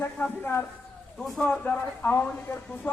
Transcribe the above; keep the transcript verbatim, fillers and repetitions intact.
শেখ হাসিনার দূষর, যারা আওয়ামী লীগের দূষর।